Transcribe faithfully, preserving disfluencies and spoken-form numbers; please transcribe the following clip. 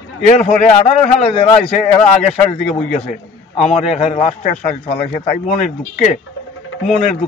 এরপরে আঠারো সালে যারা আইছে এরা আগের সারি থেকে বই গেছে, আমার এখানে লাস্টের সারি ফেলাইছে। তাই মনের দুঃখে মনের দুঃখে।